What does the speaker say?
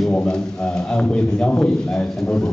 由我们安徽同乡会来牵头主。